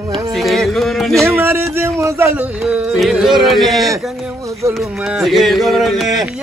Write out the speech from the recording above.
Sigi kuruni. Ni mari di musolu ye. Sigi kuruni. Kanye musolu ma. Sigi kuruni.